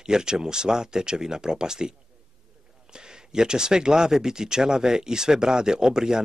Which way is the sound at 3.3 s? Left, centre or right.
Right.